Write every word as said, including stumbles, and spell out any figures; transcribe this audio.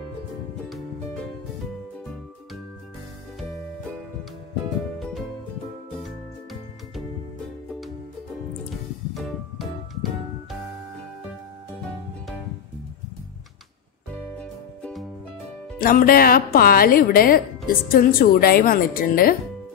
നമ്മുടെ ആ പാല് ഇവിടെ ജസ്റ്റ് ഒന്ന് ചൂടായി വന്നിട്ടുണ്ട്.